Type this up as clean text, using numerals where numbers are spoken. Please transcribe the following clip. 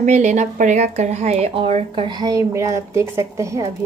हमें लेना पड़ेगा कढ़ाई, और कढ़ाई मेरा आप देख सकते हैं अभी।